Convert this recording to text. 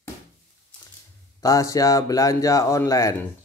Tasya belanja online.